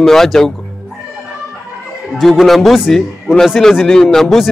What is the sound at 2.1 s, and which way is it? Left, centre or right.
A man's voice, centre.